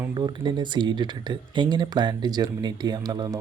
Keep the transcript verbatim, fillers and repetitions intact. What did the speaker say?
Ground ഓർക്കിഡിന്റെ seed ഇട്ടിട്ട് എങ്ങനെ plant germinate ചെയ്യാം എന്നുള്ളത്.